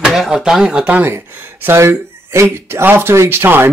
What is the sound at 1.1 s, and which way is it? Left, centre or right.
Speech, right.